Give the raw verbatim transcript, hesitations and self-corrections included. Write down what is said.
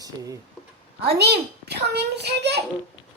그치. 아니, 평행 세계?